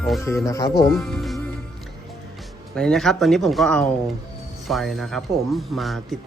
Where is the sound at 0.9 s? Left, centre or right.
Centre.